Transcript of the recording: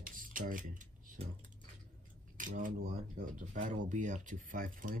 Started. So round one, the battle will be up to 5 points.